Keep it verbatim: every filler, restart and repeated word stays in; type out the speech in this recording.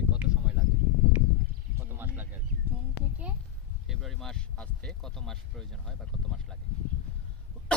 কত সময় লাগে, কত মাস লাগে আর কি? জুন থেকে ফেব্রুয়ারি মাস আসতে কত মাস প্রয়োজন হয় বা কত মাস লাগে?